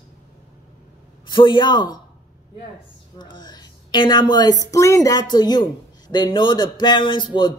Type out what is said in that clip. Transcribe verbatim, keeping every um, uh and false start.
For y'all. Yes, for us. And I'm going to explain that to you. They know the parents will.